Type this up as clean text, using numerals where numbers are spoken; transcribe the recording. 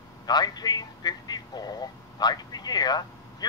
1954, like the year.